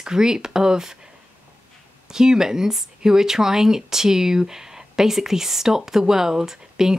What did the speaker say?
Group of humans who are trying to basically stop the world being